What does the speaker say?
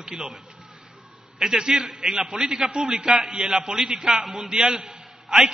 Kilómetro. Es decir, en la política pública y en la política mundial hay